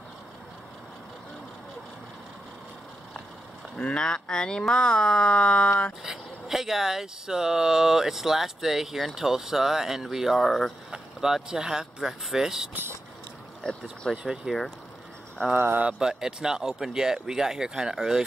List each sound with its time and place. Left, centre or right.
3.7 s speech: centre
6.0 s speech: centre
10.4 s speech: centre
10.9 s speech: centre
13.6 s speech: centre
14.2 s speech: centre
15.5 s speech: right
15.8 s speech: centre